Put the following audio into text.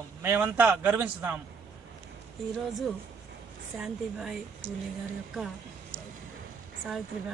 మేమంతా గర్విస్తున్నాము. ఈరోజు శాంతిబాయి పూలే గారి యొక్క సావిత్రిబాయి.